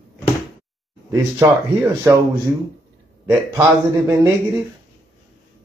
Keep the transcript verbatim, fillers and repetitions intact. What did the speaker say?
This chart here shows you that positive and negative.